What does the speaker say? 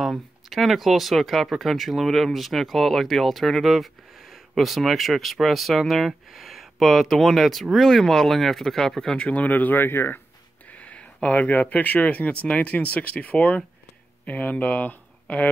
Kind of close to a Copper Country Limited. I'm just going to call it like the alternative with some extra express on there. But the one that's really modeling after the Copper Country Limited is right here. I've got a picture, I think it's 1964, and I had